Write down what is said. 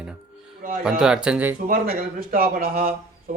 పంతులు అర్చన చేయి. సువర్ణ కల్పిష్టాపన.